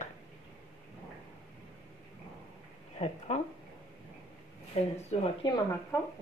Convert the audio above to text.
هكا، نهزوها كيما هكا.